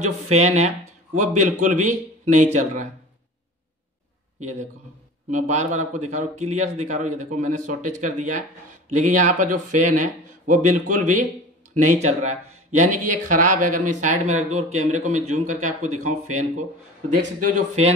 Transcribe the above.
जो फैन है वो बिल्कुल भी नहीं चल रहा है। ये देखो, मैं बार बार आपको दिखा रहा हूँ, क्लियर से दिखा रहा हूँ। ये देखो मैंने शॉर्टेज कर दिया है, लेकिन यहाँ पर जो फैन है वो बिल्कुल भी नहीं चल रहा है, यानी कि ये ख़राब है। अगर मैं साइड में रख दूँ और कैमरे को मैं जूम करके आपको दिखाऊँ फैन को, तो देख सकते हो जो फैन।